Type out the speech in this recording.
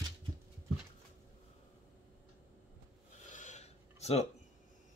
So.